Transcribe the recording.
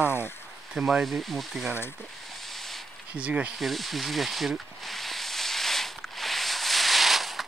ーンを手前で持っていかないと。肘が引ける、肘が引ける。